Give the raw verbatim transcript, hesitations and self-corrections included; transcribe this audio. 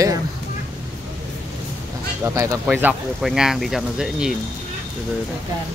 Đợt này toàn quay dọc, quay ngang đi cho nó dễ nhìn. Từ từ.